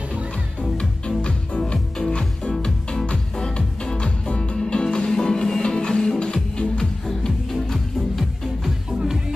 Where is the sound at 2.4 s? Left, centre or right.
Left.